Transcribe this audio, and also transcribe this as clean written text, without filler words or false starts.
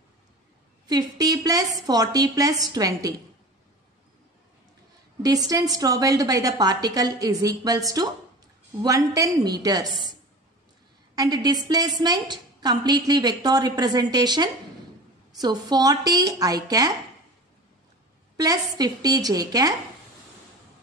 50 plus 40 plus 20. Distance traveled by the particle is equals to 110 meters. And displacement, completely vector representation. So 40 I cap plus 50 j cap.